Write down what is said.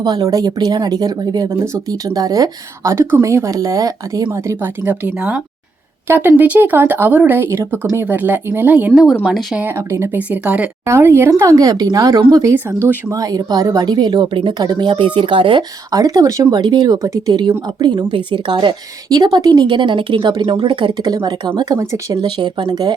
அகர்வாலோட எப்படிலாம் நடிகர் வடிவேல் வந்து சுத்திட்டு இருந்தாரு, அதுக்குமே வரல. அதே மாதிரி பார்த்தீங்க அப்படின்னா கேப்டன் விஜயகாந்த் அவரோட இறப்புக்குமே வரல. இவெல்லாம் என்ன ஒரு மனுஷன் அப்படின்னு பேசியிருக்காரு. யாராவது இறந்தாங்க அப்படின்னா ரொம்பவே சந்தோஷமா இருப்பாரு வடிவேலு அப்படின்னு கடுமையா பேசியிருக்காரு. அடுத்த வருஷம் வடிவேலுவை பத்தி தெரியும் அப்படின்னு பேசியிருக்காரு. இதை பத்தி நீங்க என்ன நினைக்கிறீங்க அப்படின்னு உங்களோட கருத்துக்களை மறக்காம கமெண்ட் செக்ஷன்ல ஷேர் பண்ணுங்க.